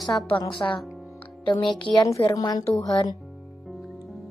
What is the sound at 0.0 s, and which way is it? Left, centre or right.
Speech, centre.